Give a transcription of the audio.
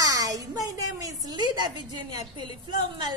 Hi, my name is Leader Virginia Phiri from.